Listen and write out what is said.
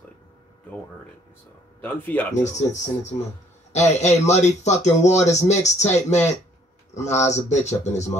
Like, go earn it. So, Don Fiato. Send it to me. Hey, Muddy fucking Waters mixtape, man. I'm high as a bitch up in this mother.